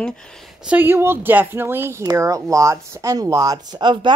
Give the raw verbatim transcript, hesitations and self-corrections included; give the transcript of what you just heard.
So you will definitely hear lots and lots of background.